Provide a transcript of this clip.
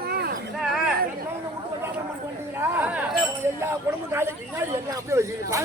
எல்லாம் இந்த வீட்டுக்கு வியாபாரம் பண்ணிட்டு வந்துட்டீங்களா? எல்லா குடும்பம் காலி பின்னாடி எல்லாம் அப்படியே வச்சு.